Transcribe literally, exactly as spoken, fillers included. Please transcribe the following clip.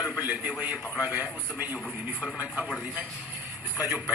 रुपए लेते हुए ये पकड़ा गया। उस समय ये यूनिफॉर्म में था, वर्दी में। इसका जो।